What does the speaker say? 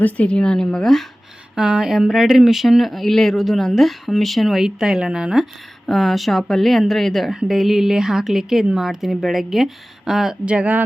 ತೋರಿಸ್ತೀನಿ ನಾನು ನಿಮಗೆ. ಎಂಬ್ರಾಯ್ಡ್ರಿ ಮಿಷನ್ ಇಲ್ಲೇ ಇರೋದು ನಂದು. ಮಿಷನ್ ಒಯ್ತಾ ಇಲ್ಲ ನಾನು ಶಾಪಲ್ಲಿ. ಅಂದರೆ ಇದು ಡೈಲಿ ಇಲ್ಲೇ ಹಾಕಲಿಕ್ಕೆ ಇದು ಮಾಡ್ತೀನಿ ಬೆಳಗ್ಗೆ. ಜಾಗ.